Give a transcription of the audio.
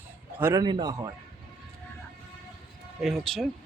হয়রানি না হয়। এই হচ্ছে।